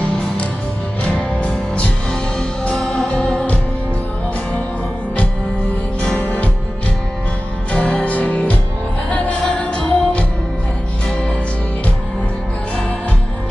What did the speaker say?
지금껏 걸어온 나의 길 다시 돌아가도 후회하지 않을까.